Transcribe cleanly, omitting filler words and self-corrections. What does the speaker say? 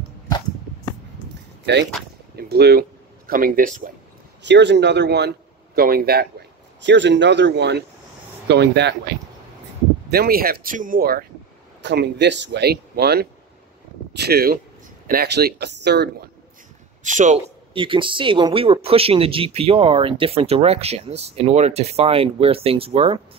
Okay, in blue coming this way. Here's another one going that way. Here's another one going that way. Then we have two more coming this way. 1, 2, and actually a third one. So you can see when we were pushing the GPR in different directions in order to find where things were,